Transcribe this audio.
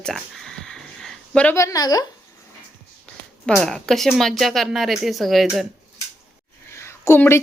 बरोबर ना ग? बघा कसे मज्जा करणार आहे ते सगळेजण. कोंबडी.